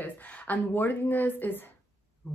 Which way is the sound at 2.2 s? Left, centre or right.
Centre.